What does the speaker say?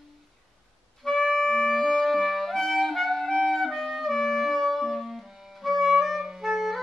(no speech)